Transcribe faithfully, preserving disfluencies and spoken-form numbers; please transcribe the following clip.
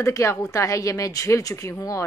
क्या होता है ये मैं झेल चुकी हूँ। और।